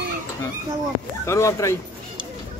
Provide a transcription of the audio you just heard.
Saludos. Saludos, Trey.